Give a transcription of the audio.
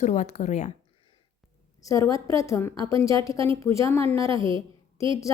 सुरुवात करूया. सर्वात प्रथम आपण ज्या ठिकाणी पूजा मांडणार आहे ती.